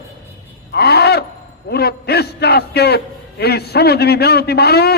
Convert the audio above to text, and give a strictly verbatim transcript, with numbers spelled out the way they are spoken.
আর পুরো দেশটা আজকে এই শ্রমজীবী মেহনতি মানুষ।